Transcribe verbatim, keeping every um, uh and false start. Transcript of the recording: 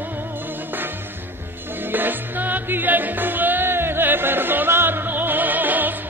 Y está quien puede perdonarnos.